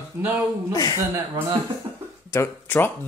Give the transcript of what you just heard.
No, not the Netrunner. Don't drop.